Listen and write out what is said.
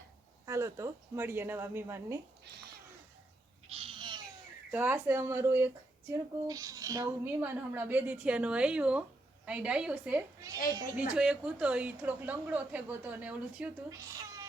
હાલો તો મળીએ નવા મહેમાનને. તો આ છે અમારું એક ઝીણકું નવું મહેમાન, હમણાં 2 દી થયાનું આવ્યું, અહીં ડાયું છે. બીજો એક હતો એ થોડોક લંગડો થઈ ગયો હતો અને ઓલું થયું હતું.